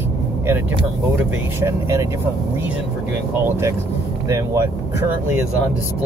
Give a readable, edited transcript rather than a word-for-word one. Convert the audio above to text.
and a different motivation and a different reason for doing politics than what currently is on display.